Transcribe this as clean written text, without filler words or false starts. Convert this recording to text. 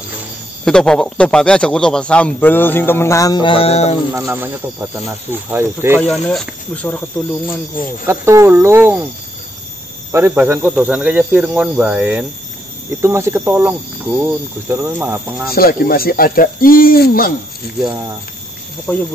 Itu tobatnya aja ku tobat sambel sing temenanan. Tobatnya temenan, namanya tobatan nasuha ya, Dek. Kayaknya wis ora ketulungan kok. Ketulung. Paribasan kok dosan kayak Firngon baen. Itu masih ketolong, Gun. Gusti Allah Maha Pengampun. Selagi masih ada iman. Iya. Pokoknya.